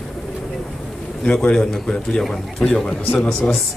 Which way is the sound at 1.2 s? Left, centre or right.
Centre.